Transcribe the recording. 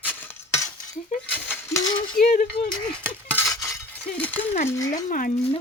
നോക്കിയത് പൊങ്ങി. ശരിക്കും നല്ല മണ്ണ്.